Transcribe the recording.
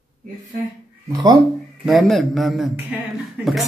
יפה. נכון? מהמם, מהמם. כן.